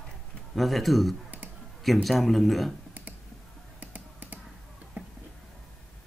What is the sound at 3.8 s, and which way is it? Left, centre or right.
Computer keyboard, right.